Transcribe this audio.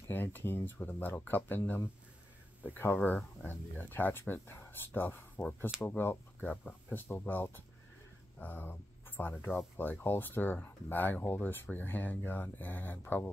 Canteens with a metal cup in them, the cover and the attachment stuff for a pistol belt. Grab a pistol belt, find a dropleg holster, mag holders for your handgun, and probably